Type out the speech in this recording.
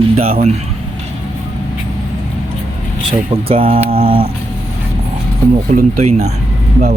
Dahon. So pagka kumukuluntoy na, bawa.